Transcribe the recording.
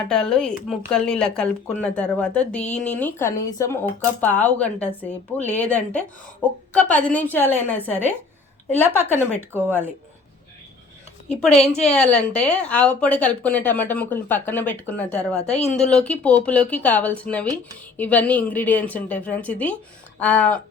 టమాటాలు ముక్కల్ని ఇలా కలుపుకున్న తర్వాత దీనిని కనీసం ఒక పావు గంట సేపు లేదంటే ఒక్క 10 నిమిషాలైనా సరే ఇలా పక్కన పెట్టుకోవాలి. ఇప్పుడు ఏం చేయాలంటే ఆవపొడి కలుపుకునే టమాటా ముక్కల్ని పక్కన పెట్టుకున్న తర్వాత ఇందులోకి పోపులోకి కావాల్సినవి ఇవన్నీ ఇంగ్రీడియంట్స్ ఉంటాయి ఫ్రెండ్స్. ఇది.